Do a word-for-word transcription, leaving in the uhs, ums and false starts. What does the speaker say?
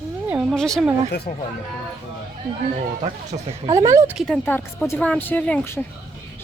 No nie wiem, może się mylę. Te są fajne. O, tak? Czosnek. Ale malutki ten targ, spodziewałam się większy.